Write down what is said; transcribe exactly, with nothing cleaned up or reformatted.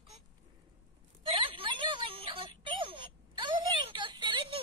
Розмальовані хустини, соловенька.